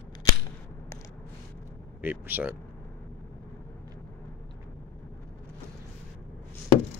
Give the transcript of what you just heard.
8%.